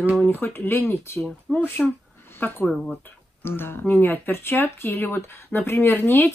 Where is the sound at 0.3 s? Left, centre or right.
Left.